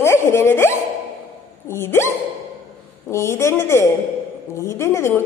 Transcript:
இது என்னது? இது என்னது? இது என்னது? உங்களுக்கு?